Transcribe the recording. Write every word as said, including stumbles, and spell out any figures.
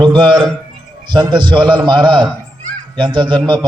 खरोखर संत सेवालाल महाराज यांचा जन्म.